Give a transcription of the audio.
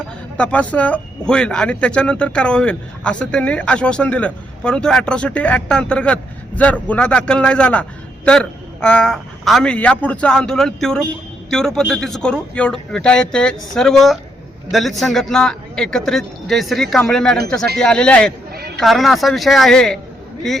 तपास होईल आणि त्याच्यानंतर कारवाई होईल असं त्यांनी आश्वासन दिलं. परंतु ॲट्रॉसिटी ॲक्ट अंतर्गत जर गुन्हा दाखल नाही झाला तर आम्ही यापुढचं आंदोलन तीव्र तीव्र पद्धतीचं करू एवढं. विटा येथे सर्व दलित संघटना एकत्रित जयश्री कांबळे मॅडमच्यासाठी आलेले आहेत. कारण असा विषय आहे की